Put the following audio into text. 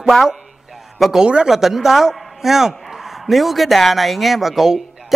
Báo. Bà cụ rất là tỉnh táo, thấy không? Nếu cái đà này nghe bà cụ.